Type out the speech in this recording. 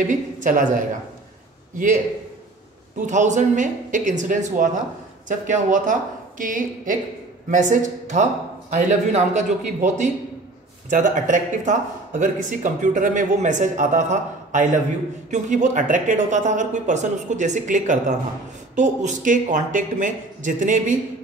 भी चला जाएगा। ये 2000 में एक इंसिडेंस हुआ था, जब क्या हुआ था कि एक मैसेज था I love you नाम का, जो कि बहुत ही ज़्यादा अट्रैक्टिव था। अगर किसी कंप्यूटर में वो मैसेज आता था I love you, क्योंकि बहुत अट्रैक्टेड होता था, अगर कोई पर्सन उसको जैसे क्लिक करता था तो उसके कांटेक्ट में जितने भी